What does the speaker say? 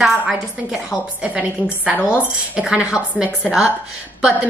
I just think it helps if anything settles. It kind of helps mix it up. But the